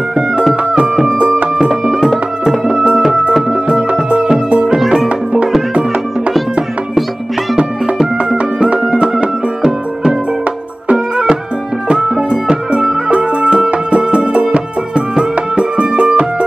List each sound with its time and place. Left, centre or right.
4.7 s music: centre
5.0 s music: right
12.0 s music: right